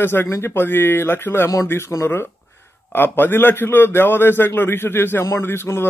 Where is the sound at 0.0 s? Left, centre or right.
Left.